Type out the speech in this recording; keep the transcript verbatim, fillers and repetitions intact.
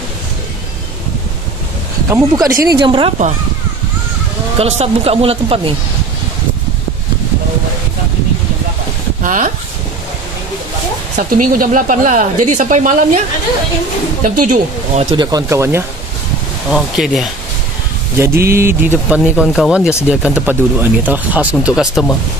Kamu buka di sini jam berapa? Kalau start buka mula tempat ni? Ha? Satu minggu jam lapan lah. Jadi sampai malamnya? Jam tujuh. Oh, itu dia kawan-kawannya. Okey dia. Jadi di depan ni kawan-kawan dia sediakan tempat duduk ni, khas untuk customer.